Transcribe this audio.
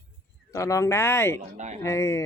ต่อรองได้ ลองได้ เออ